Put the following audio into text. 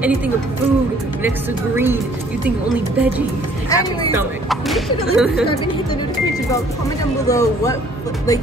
Anything of food next to green, you think only veggies. Happy stomach. Make sure to like, subscribe, and hit the notification bell. Comment down below what